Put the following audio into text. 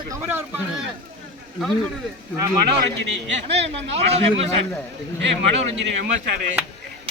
கவரா இருப்பாரு. மனோரஞ்சினி. அண்ணே, நான் மனோரஞ்சினி எம்எஸ்ஆர்.